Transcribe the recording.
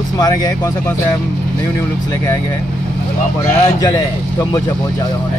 मारेंगे, कौन से कौन से हम new new looks लेके आएंगे। वहाँ पर अंजलि तुम मुझे बहुत ज़्यादा होने।